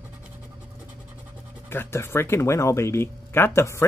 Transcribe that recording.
Got the freaking win all, baby. Got the